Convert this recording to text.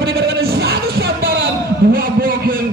Dengan satu sambaran, dua blocking.